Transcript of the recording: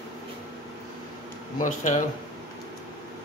Must have.